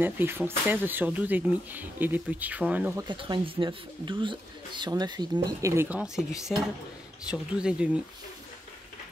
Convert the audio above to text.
Et ils font 16 sur 12,5. Et les petits font 1,99 €, 12 sur 9,5. Et les grands, c'est du 16 sur 12,5.